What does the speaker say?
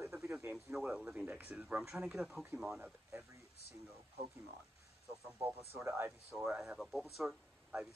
Play the video games, you know what a living dex is, where I'm trying to get a Pokemon of every single Pokemon. So from Bulbasaur to Ivysaur, I have a Bulbasaur, Ivysaur.